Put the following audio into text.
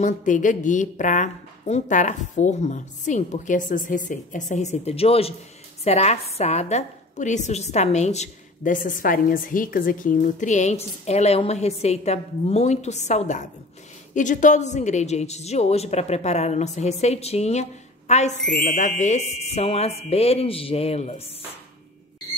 Manteiga ghee para untar a forma. Sim, porque essa receita de hoje será assada, por isso justamente dessas farinhas ricas aqui em nutrientes, ela é uma receita muito saudável. E de todos os ingredientes de hoje para preparar a nossa receitinha, a estrela da vez são as berinjelas.